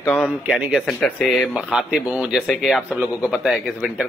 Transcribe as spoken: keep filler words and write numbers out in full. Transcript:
Com Kiani gas centre से मुखातिब हूँ। जैसे कि आप सब लोगों को पता है कि इस विंटर।